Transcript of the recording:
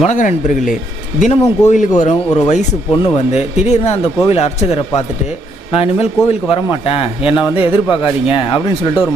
வணக்கம் நண்பர்களே. தினமும் கோவிலுக்கு வரும் ஒரு வயசு பொண்ணு வந்து திடீர்னு அந்த கோவில் அர்ச்சகரை பார்த்துட்டு, நான் இனிமேல் கோவிலுக்கு வரமாட்டேன், என்னை வந்து எதிர்பார்க்காதீங்க அப்படின்னு சொல்லிட்டு ஒரு